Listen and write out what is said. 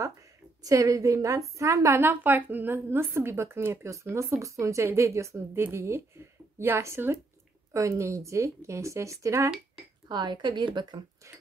Çevrelerinden sen benden farklı nasıl bir bakım yapıyorsun, nasıl bu sonucu elde ediyorsun dediği yaşlılık önleyici, gençleştiren harika bir bakım.